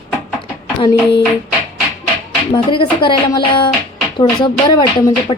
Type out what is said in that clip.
आणि भाकरी कसं करायला मला थोडंसं बरं वाटतं, म्हणजे.